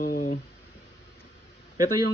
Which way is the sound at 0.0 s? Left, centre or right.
Left.